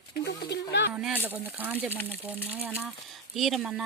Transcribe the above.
உடனே அதில் கொஞ்சம் காஞ்ச மண் போடணும். ஏன்னா ஈர மண்ணாக.